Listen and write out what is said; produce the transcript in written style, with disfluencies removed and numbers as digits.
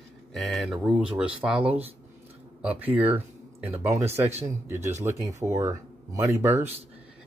And the rules are as follows. Up here in the bonus section, you're just looking for money burst.